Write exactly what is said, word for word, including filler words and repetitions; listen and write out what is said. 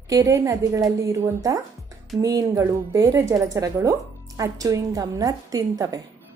ಕೆರೆ ನದಿಗಳಲ್ಲಿ ಇರುವಂಥ ಮೀನುಗಳು, ಬೇರೆ ಜಲಚರಗಳು ಆ ಚೂಯಿಂಗ್ ಗಮ್ನ ತಿಂತವೆ.